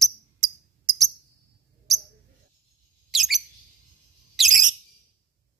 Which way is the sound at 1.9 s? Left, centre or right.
Centre.